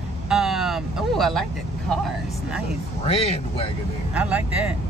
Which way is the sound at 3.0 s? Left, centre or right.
Centre.